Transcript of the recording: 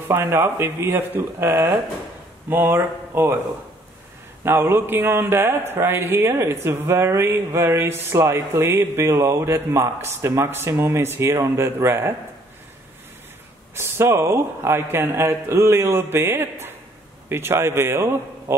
Find out if we have to add more oil. Now looking on that right here, it's very, very slightly below that max. The maximum is here on that red. So I can add a little bit, which I will.